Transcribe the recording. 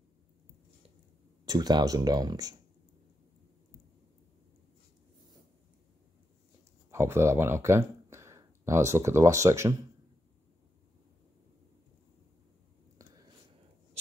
2,000 ohms. Hopefully that went okay. Now let's look at the last section.